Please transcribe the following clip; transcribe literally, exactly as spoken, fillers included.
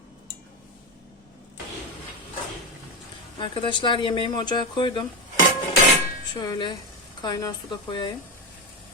Arkadaşlar, yemeğimi ocağa koydum. Şöyle kaynar su da koyayım.